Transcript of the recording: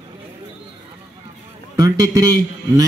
23-9.